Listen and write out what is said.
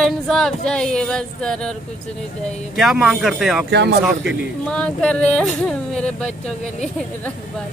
इंसाफ चाहिए बस सर, और कुछ नहीं चाहिए। क्या मांग करते हैं आप? क्या मांग इंसाफ के लिए? मांग कर रहे हैं मेरे बच्चों के लिए।